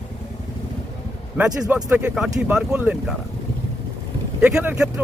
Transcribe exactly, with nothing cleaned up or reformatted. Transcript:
Matches box থেকে কাঠি বার করলেন কারা? এখানের ক্ষেত্রে।